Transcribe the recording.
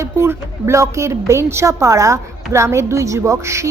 জয়পুর ব্লকের বেঞ্চাপাড়া গ্রামের দুই যুবক।